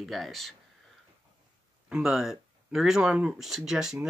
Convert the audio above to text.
You guys. But the reason why I'm suggesting